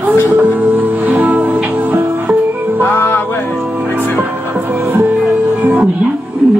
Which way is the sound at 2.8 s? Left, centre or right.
Left.